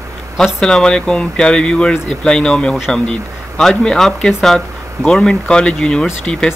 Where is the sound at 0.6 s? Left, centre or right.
Centre.